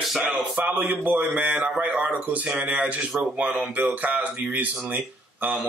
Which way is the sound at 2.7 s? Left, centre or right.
Right.